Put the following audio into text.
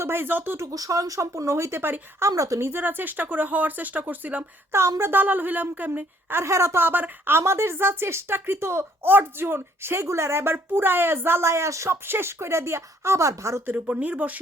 ভাই যতটুকু স্বয়ংসম্পূর্ণ হইতে পারি, আমরা তো নিজেরা চেষ্টা করে হওয়ার চেষ্টা করছিলাম, তা আমরা দালাল হইলাম কেমনে? আর হেরা তো আবার আমাদের যা চেষ্টাকৃত অর্জন সেগুলার আবার পুরায়া জ্বালায়া সব শেষ করে দিয়া আবার ভারতের উপর নির্ভরশীল।